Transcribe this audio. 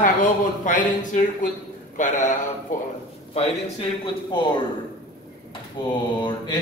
A Google Firing Circuit para Firing Circuit for.